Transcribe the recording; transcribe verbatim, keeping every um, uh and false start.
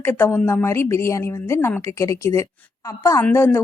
தகுந்த மாதிரி பிரியாணி வந்து நமக்கு கிடைக்கிது. அப்போ அந்தந்த.